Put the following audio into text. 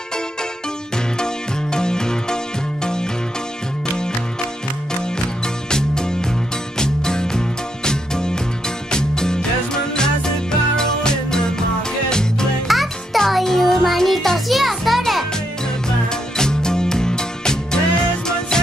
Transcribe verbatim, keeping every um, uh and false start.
あっという間に年を取る。